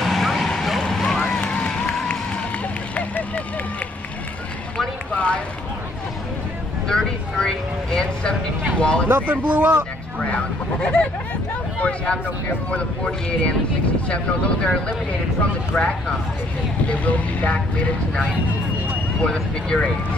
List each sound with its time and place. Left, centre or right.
0.0 s vehicle: centre
1.4 s run: centre
3.0 s vehicle: left
5.1 s a sound: left
6.9 s vehicle: centre
8.7 s a sound: centre
9.1 s speech: right
10.1 s speech: left
14.0 s speech: centre
16.9 s speech: left
19.2 s speech: centre